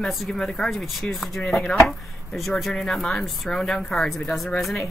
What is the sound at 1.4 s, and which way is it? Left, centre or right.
Speech, centre.